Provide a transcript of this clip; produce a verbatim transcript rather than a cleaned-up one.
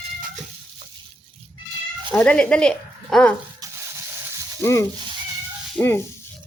Oh, dali, dali. Ah. Mm. Mm.